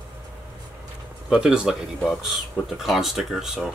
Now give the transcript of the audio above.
But I think it's like 80 bucks with the con sticker, so.